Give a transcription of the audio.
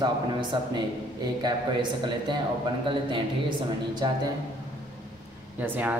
अपने में से अपने एक ऐप को ऐसे कर लेते हैं, ओपन कर लेते हैं, ठीक है। इसमें नीचे आते हैं, जैसे यहाँ।